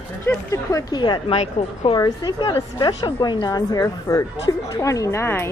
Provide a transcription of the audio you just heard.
Just a quickie at Michael Kors. They've got a special going on here for $229.